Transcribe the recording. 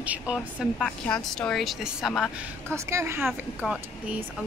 Or some backyard storage this summer, Costco have got these